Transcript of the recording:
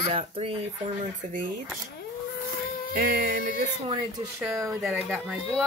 About 3-4 months of age. And I just wanted to show that I got my gloves.